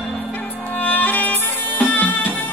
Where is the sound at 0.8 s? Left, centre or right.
Left.